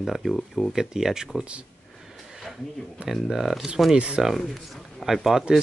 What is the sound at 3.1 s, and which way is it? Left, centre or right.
Speech, centre.